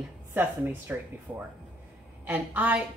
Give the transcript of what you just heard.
Sesame Street before. And I